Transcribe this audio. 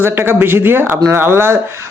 টাকা বেশি দিয়ে আপনারা আল্লাহ।